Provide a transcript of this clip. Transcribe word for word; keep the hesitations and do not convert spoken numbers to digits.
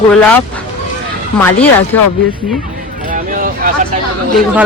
গোলাপ মালি রাখে অবভিয়াসলি, দেখভাল।